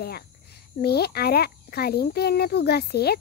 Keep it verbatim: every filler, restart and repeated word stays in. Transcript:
මේ අර කලින් පෙන්නපු ගසේ.